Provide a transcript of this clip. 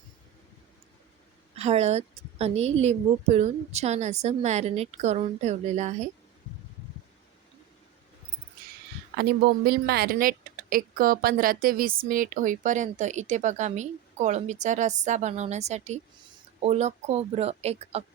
हळद आणि लिंबू पिळून छान असं मॅरिनेट करून ठेवलेलं आहे. आणि बोंबील मॅरिनेट एक 15 ते 20 मिनिट होईपर्यंत इथे बघा, मी कोळंबीचा रस्सा बनवण्यासाठी ओलं खोबरं एक.